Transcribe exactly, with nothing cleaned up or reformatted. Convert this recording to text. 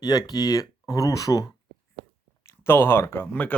як і грушу Талгарка. Ми